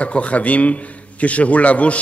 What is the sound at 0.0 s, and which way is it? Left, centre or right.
A man's voice, left.